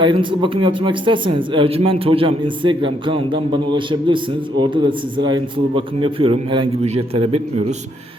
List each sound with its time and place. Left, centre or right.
0.0 s speech: right